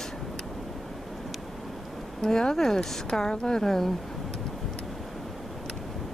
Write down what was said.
The other is scarlet and